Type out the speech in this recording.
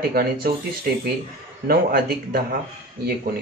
ठिकाणी चौथी स्टेप येईल 9 अधिक 10 19.